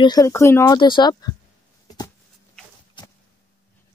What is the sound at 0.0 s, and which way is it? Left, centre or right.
Speech, centre.